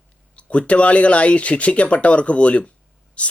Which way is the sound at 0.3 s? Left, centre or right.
Left.